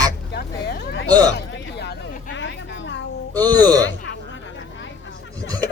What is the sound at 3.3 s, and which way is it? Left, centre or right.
Speech, centre.